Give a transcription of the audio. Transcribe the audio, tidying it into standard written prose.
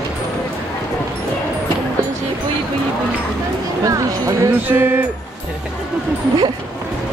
현진 씨, V V V. 현진 씨. 현진 씨.